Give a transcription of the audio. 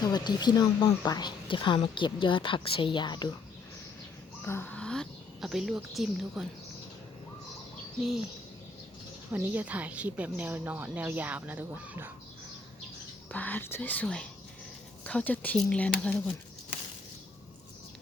สวัสดีพี่น้องป้องไป จะพามาเก็บยอดผักชายาดู ป๊าดเอาไปลวกจิ้มทุกคน นี่ วันนี้จะถ่ายคลิปแบบแนวนอนแนวยาวนะทุกคนดู ป๊าดสวยๆ เขาจะทิ้งแล้วนะคะทุกคน